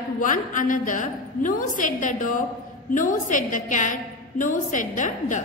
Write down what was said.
One another. No, said the dog. No, said the cat. No, said the duck.